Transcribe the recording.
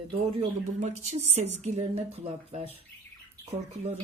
Doğru yolu bulmak için sezgilerine kulak ver. Korkularına.